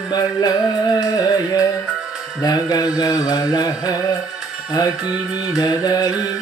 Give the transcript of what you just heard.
マラヤ長川ラハ秋になない。